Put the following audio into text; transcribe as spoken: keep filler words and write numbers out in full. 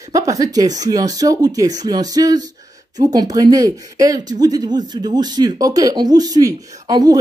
Pas parce que tu es influenceur ou tu es influenceuse, vous comprenez. Et tu vous dites de vous, de vous suivre. Ok, on vous suit. On vous